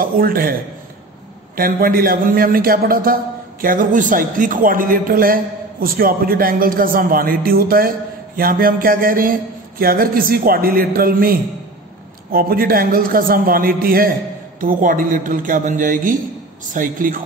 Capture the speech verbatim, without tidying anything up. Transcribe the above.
उल्ट है। Ten point eleven में हमने क्या पढ़ा था कि अगर कोई साइक्लिक क्वाड्रिलेटरल है उसके ऑपोजिट एंगल्स का सम वन एटी होता है। यहाँ पे हम क्या कह रहे हैं कि अगर किसी क्वाड्रिलेटरल में ऑपोजिट एंगल्स का सम वन एटी है तो वो क्वाड्रिलेटरल क्या बन जाएगी, साइक्लिक।